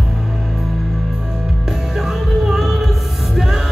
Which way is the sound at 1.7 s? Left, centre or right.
Centre.